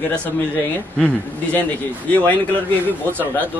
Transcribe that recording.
वगैरह सब मिल जाएंगे। डिजाइन देखिए, ये वाइन कलर भी अभी बहुत चल रहा है।